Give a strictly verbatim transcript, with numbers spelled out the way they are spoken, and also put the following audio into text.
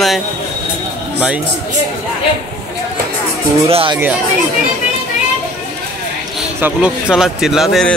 है भाई, पूरा आ गया। सब लोग साला चिल्लाते रहे।